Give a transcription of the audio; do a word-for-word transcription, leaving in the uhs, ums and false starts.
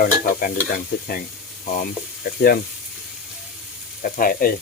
เข้ากันดีจังพริกแห้งหอมกระเทียม ตะไคร้เอ้ย